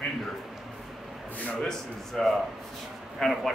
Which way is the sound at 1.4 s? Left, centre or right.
Centre.